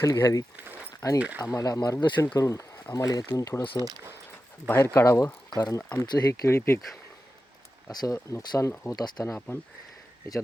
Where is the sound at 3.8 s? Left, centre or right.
Left.